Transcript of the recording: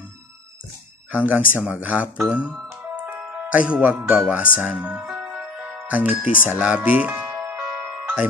Hanggang sa maghapon ay huwag bawasan. Ang ngiti sa labi ay